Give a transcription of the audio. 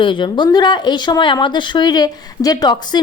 প্রয়োজন। বন্ধুরা, এই সময় আমাদের শরীরে যে টক্সিন